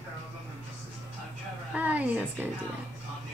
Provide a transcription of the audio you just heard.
I knew I was going to do that.